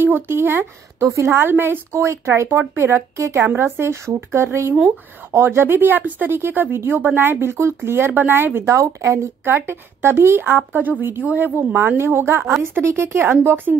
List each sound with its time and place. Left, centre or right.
0.0 s speech: right
9.4 s speech: right